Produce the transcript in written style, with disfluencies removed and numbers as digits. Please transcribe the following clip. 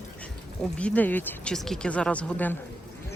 Обідають, чи скільки зараз годин?